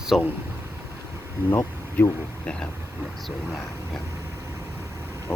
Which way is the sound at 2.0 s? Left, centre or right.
Left.